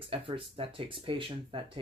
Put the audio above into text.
Efforts, that takes patience, that